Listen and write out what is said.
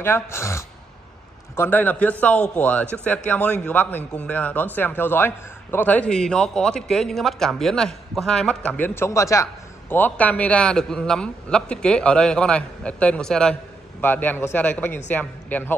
Nhá. Còn đây là phía sau của chiếc xe Kia Morning thì các bác mình cùng đón xem theo dõi. Các bác thấy thì nó có thiết kế những cái mắt cảm biến này, có hai mắt cảm biến chống va chạm, có camera được lắp thiết kế ở đây này các bác này. Đấy, tên của xe đây và đèn của xe đây các bác nhìn xem, đèn hậu.